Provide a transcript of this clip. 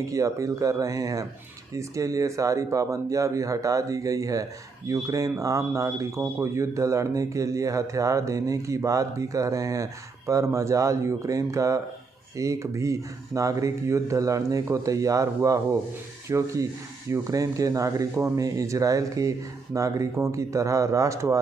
की अपील कर रहे हैं। इसके लिए सारी पाबंदियां भी हटा दी गई है। यूक्रेन आम नागरिकों को युद्ध लड़ने के लिए हथियार देने की बात भी कह रहे हैं, पर मजाल यूक्रेन का एक भी नागरिक युद्ध लड़ने को तैयार हुआ हो, क्योंकि यूक्रेन के नागरिकों में इजराइल के नागरिकों की तरह राष्ट्रवाद।